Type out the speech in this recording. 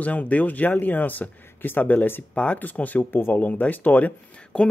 É um Deus de aliança, que estabelece pactos com seu povo ao longo da história,